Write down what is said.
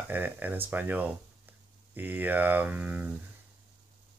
En español. Y